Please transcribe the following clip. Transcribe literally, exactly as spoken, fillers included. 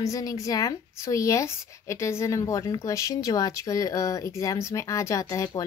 In exam, so yes, it is an important question जो आजकल exams में आ जाता है।